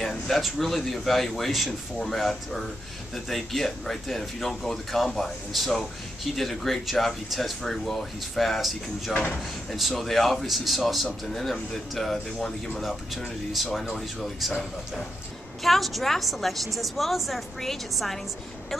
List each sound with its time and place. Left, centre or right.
0.0 s speech: centre
9.1 s speech: left
9.7 s speech: centre